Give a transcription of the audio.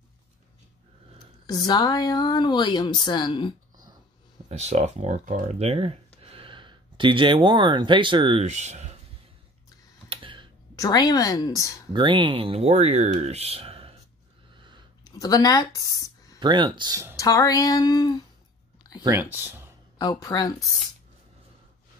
Zion Williamson. Nice sophomore card there. TJ Warren, Pacers. Draymond. Green, Warriors. For the Nets. Prince. Tarian. Prince. Oh, Prince.